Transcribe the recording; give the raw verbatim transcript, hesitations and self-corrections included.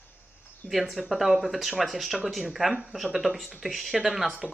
Więc wypadałoby wytrzymać jeszcze godzinkę, żeby dobić do tych siedemnastu.